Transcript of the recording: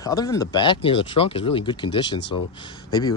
Other than the back near the trunk is really in good condition, so maybe it